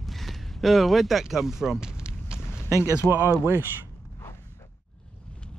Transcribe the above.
Oh, where'd that come from? I think it's what I wish.